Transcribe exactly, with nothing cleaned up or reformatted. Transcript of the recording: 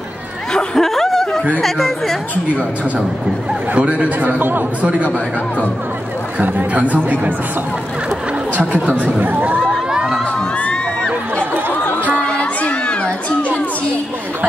그에게는 사춘기가 찾아왔고 노래를 잘하고 목소리가 맑았던 그에게 변성기가 왔습니다. 착했던 소녀는 반항심이었습니다. 他进入了青春期。